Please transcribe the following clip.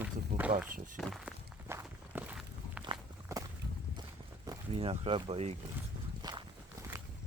To popatrzeć, nie? Linia chleba i.